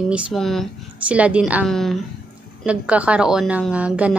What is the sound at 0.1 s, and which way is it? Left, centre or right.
A woman's voice, centre.